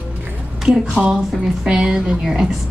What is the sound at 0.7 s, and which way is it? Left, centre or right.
A woman's voice, centre.